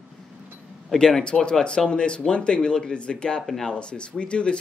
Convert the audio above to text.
Again, I talked about some of this. One thing we look at is the gap analysis. We do this.